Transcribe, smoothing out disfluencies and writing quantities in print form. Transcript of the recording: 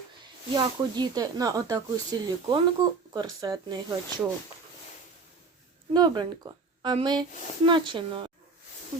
Як одіти на отаку силіконку корсетний гачок. Добренько, а ми починаємо.